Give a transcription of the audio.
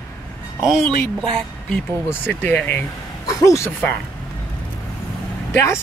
Only black people will sit there and crucify. That's